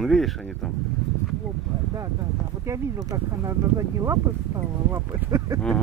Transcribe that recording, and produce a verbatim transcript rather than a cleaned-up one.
Видишь, они там. Опа, да, да, да. Вот я видел, как она на задние лапы встала, лапы. Ага.